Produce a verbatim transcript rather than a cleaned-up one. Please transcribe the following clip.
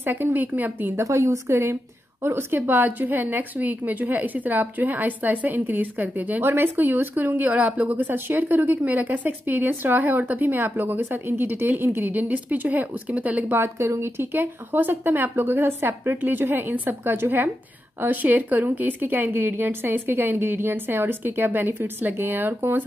Second week में आप तीन दफ़ा यूज़ करें और उसके बाद जो है नेक्स्ट वीक में जो है इसी तरह आप जो है आहिस्ता आहिस्ता इंक्रीज करते जाएं। और मैं इसको यूज़ करूंगी और आप लोगों के साथ शेयर करूंगी कि मेरा कैसा एक्सपीरियंस रहा है, और तभी मैं आप लोगों के साथ इनकी detail ingredient list भी जो है उसके मतलब बात करूंगी, ठीक है। हो सकता है मैं आप लोगों के साथ सेपरेटली जो है इन सब का जो है शेयर करूं कि इसके क्या इंग्रेडिएंट्स हैं, इसके क्या इंग्रेडिएंट्स हैं और इसके क्या बेनिफिट्स लगे हैं और कौन सा।